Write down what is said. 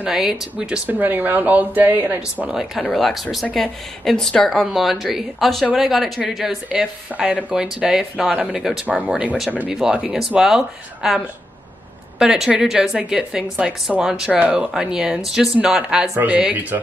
Tonight. We've just been running around all day and I just want to like kind of relax for a second and start on laundry. I'll show what I got at Trader Joe's if I end up going today. If not, I'm gonna go tomorrow morning, which I'm gonna be vlogging as well. But at Trader Joe's, I get things like cilantro, onions, just not as big. Frozen pizza.